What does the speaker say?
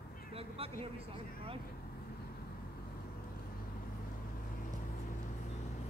Go back in here a second, all right?